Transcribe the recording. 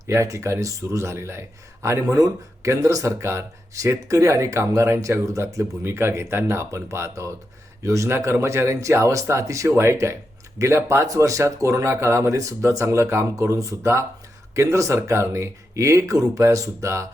या ठिकाणी सुरू झालेला आहे आणि म्हणून केंद्र सरकार शेतकरी आणि कामगारांच्या विरोधातली भूमिका घेताना आपण पाहत आहोत. योजना कर्मचाऱ्यांची अवस्था अतिशय वाईट आहे. गेल्या 5 वर्षात कोरोना काळामध्ये सुद्धा चांगलं काम करून सुद्धा केंद्र सरकारने एक रुपयासुद्धा.